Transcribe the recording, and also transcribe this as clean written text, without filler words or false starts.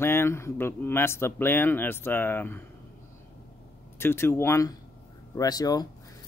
Master blend is 2-to-1 ratio.